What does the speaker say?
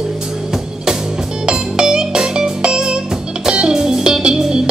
(no speech)